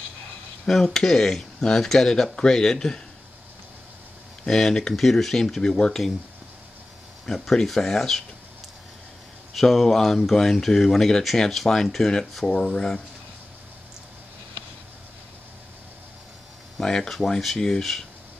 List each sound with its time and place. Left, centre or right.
0.8 s speech: centre
4.5 s speech: centre
7.2 s speech: centre
9.5 s speech: centre
16.8 s speech: centre